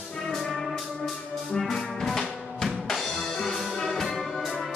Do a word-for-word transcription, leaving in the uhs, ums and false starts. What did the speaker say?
(no speech)